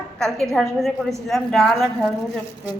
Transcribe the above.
কালকে ঢ্যাঁড়স ভাজা করেছিলাম, ডাল আর ঢ্যাঁড়স ভাজা।